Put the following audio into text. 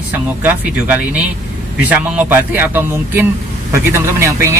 Semoga video kali ini bisa mengobati atau mungkin bagi teman-teman yang pengen.